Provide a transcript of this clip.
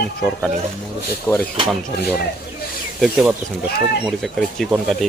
চরকানি, মরিচ একেবারে শুকান ঝনঝনা। দেখতে পাচ্ছেন দর্শক, মরিচ একেবারে চিকন কাঠি।